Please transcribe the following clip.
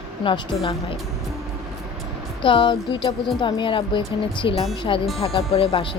নষ্ট না হয়। তো 2টা পর্যন্ত আমি আর আব্বু এখানে ছিলাম। সারাদিন থাকার পরে বাসায়।